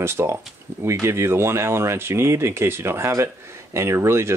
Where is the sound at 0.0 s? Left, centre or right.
Right.